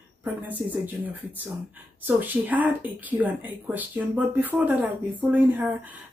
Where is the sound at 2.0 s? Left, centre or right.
Centre.